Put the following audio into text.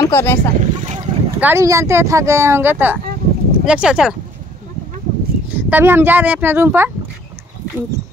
कर रहे हैं सब। गाड़ी में जानते हैं थक गए होंगे तो ले चल चल। तभी हम जा रहे हैं अपने रूम पर।